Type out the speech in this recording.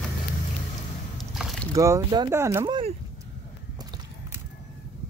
Go, dahan-dahan naman.